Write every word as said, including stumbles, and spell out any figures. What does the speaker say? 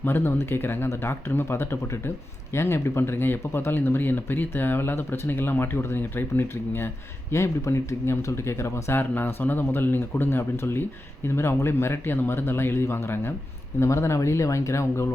மருந்தை வந்து கேட்குறாங்க. அந்த டாக்டருமே பதட்டப்பட்டுட்டு, ஏங்க இப்படி பண்ணுறீங்க, எப்போ பார்த்தாலும் இந்த மாதிரி என்ன பெரிய தேவையில்லாத பிரச்சனைகள்லாம் மாட்டி விடுறது நீங்கள் ட்ரை பண்ணிகிட்ருக்கீங்க, ஏன் இப்படி பண்ணிகிட்ருக்கீங்க அப்படின்னு சொல்லிட்டு கேட்குறப்ப, சார் நான் சொன்னதை முதல்ல நீங்கள் கொடுங்க அப்படின்னு சொல்லி இந்த மாதிரி அவங்களே மிரட்டி அந்த மருந்தெல்லாம் எழுதி வாங்குறாங்க. இந்த மருந்தை நான் வெளியிலே வாங்கிக்கிறேன், உங்களோட.